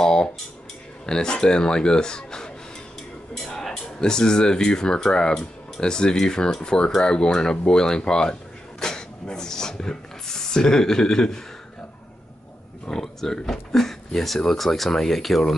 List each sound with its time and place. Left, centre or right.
0.0 s dishes: centre
1.0 s speech: centre
12.8 s a sound: centre
13.4 s speech: centre